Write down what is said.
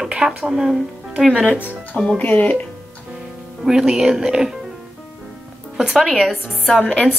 Caps on them. 3 minutes and we'll get it really in there. What's funny is some